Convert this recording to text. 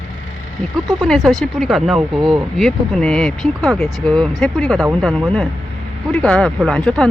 이 끝부분에서 실뿌리가 안 나오고 위에 부분에 핑크하게 지금 새 뿌리가 나온다는 거는 뿌리가 별로 안 좋다는.